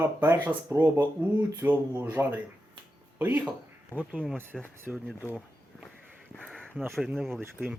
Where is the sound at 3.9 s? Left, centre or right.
Left.